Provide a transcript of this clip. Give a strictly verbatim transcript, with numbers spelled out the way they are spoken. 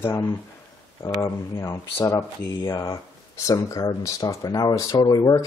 Them, um, you know, set up the uh, SIM card and stuff, but now it's totally working.